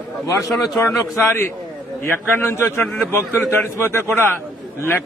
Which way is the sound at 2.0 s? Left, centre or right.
Left.